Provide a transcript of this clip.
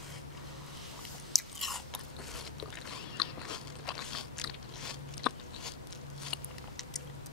(no speech)